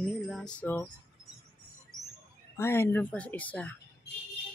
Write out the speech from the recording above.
Nila. So, ay, andun pa sa isa.